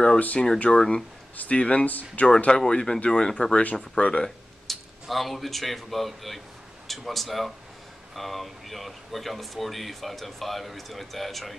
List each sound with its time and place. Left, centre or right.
0.2 s speech: left
0.7 s speech: centre
1.3 s speech: left
1.6 s speech: left
1.9 s speech: left
2.2 s speech: centre
4.6 s speech: centre